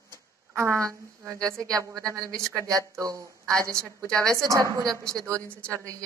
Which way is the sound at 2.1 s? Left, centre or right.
Right.